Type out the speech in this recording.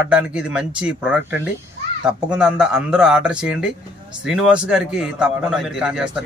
వాడడానికి ఇది మంచి ప్రోడక్ట్ అండి. తప్పకుండా అందరూ ఆర్డర్ చేయండి. శ్రీనివాస్ గారికి తప్పకుండా మీరు తెలియజేస్తారు.